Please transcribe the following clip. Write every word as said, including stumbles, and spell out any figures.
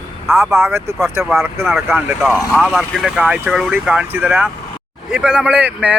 ആ ഭാഗത്ത് കുറച്ച് വർക്ക് നടക്കാനുണ്ട് കേട്ടോ. ആ വർക്കിന്റെ കാഴ്ചകൾ കൂടി കാണിച്ചു തരാം. ഇപ്പൊ നമ്മൾ.